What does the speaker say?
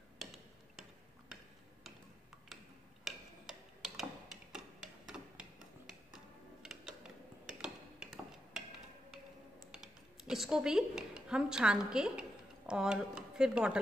इसको भी हम छान के और फिर बॉटल।